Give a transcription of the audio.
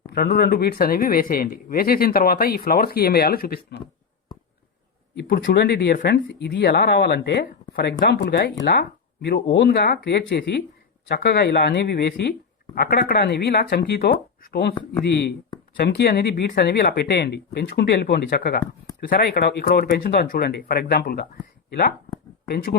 రెండు రెండు బీడ్స్ అనేవి వేసేయండి. వేసేసిన తర్వాత ఈ ఫ్లవర్స్కి ఏం వేయాలో చూపిస్తున్నాను. ఇప్పుడు చూడండి డియర్ ఫ్రెండ్స్, ఇది ఎలా రావాలంటే ఫర్ ఎగ్జాంపుల్గా ఇలా మీరు ఓన్గా క్రియేట్ చేసి చక్కగా ఇలా అనేవి వేసి అక్కడక్కడ అనేవి ఇలా చమ్కీతో స్టోన్స్, ఇది చమ్కీ అనేది బీడ్స్ అనేవి ఇలా పెట్టేయండి. పెంచుకుంటూ వెళ్ళిపోండి చక్కగా. చూసారా, ఇక్కడ ఒకటి పెంచుతాను చూడండి. ఫర్ ఎగ్జాంపుల్గా ఇలా పెంచుకుంటూ.